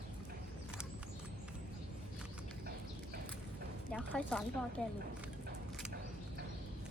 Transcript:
เดี๋ยวค่อยสอนพ่อแกลุย